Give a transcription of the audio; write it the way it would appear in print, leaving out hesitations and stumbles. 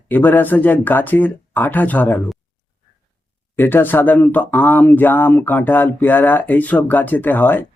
এবার আসা যাক গাছের আঠা ঝরা রোগ। এটা সাধারণত আম, জাম, কাঁঠাল, পেয়ারা এইসব গাছেতে হয়।